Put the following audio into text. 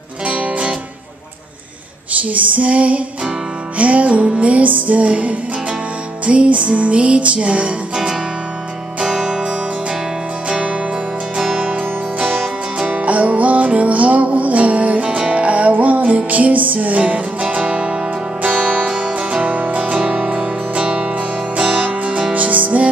She said, "Hello, mister, pleased to meet ya. I wanna hold her, I wanna kiss her. She smells.